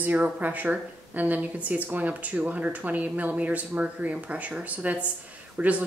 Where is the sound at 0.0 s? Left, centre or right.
Right.